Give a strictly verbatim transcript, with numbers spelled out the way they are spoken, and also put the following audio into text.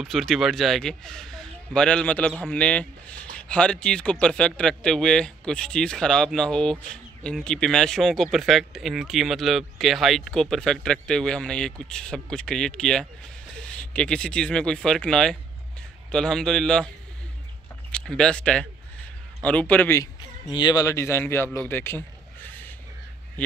खूबसूरती बढ़ जाएगी। बहरहाल मतलब हमने हर चीज़ को परफेक्ट रखते हुए, कुछ चीज़ ख़राब ना हो, इनकी पैमाइशों को परफेक्ट, इनकी मतलब के हाइट को परफेक्ट रखते हुए हमने ये कुछ सब कुछ क्रिएट किया है कि किसी चीज़ में कोई फ़र्क ना आए। तो अल्हम्दुलिल्लाह बेस्ट है। और ऊपर भी ये वाला डिज़ाइन भी आप लोग देखें।